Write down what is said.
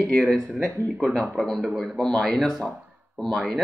E റേസിന്റെ equal to അപ്പുറം കൊണ്ടുപോയി, അപ്പോൾ മൈനസ് ആവും. അപ്പോൾ മൈനസ്.